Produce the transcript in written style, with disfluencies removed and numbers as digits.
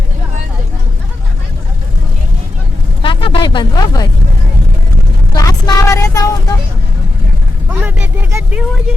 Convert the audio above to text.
પાકા ભાઈ બંધ હો ભાઈ. ક્લાસમાં આવા રહેતા હું તો. અમે બે ભેગા જ બેહવા જોઈએ.